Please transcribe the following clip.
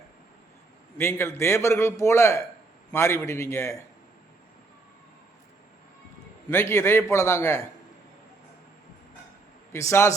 நீங்கள் தேவர்கள் போல மாறிவிடுவீங்க. இன்னைக்கு இதே போல தாங்க பிசாசு.